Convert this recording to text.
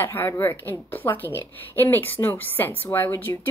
Hard work and plucking it. It makes no sense. Why would you do